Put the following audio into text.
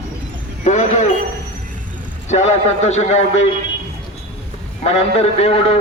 ఈరోజు చాలా సంతోషంగా ఉంది. మనందరి దేవుడు.